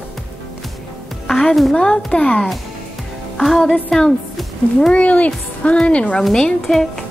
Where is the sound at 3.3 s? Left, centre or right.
Centre.